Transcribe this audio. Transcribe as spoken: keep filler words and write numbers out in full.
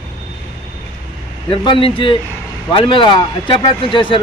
నిర్బంధించి వాళ్ళ మీద హత్యాప్రయత్నం చేశారు.